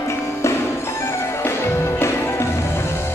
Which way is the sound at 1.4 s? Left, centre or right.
Left.